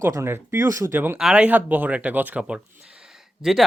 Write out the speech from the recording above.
কটনের পিওর সুতি এবং 2.5 হাত বহরের একটা গজ কাপড়, যেটা।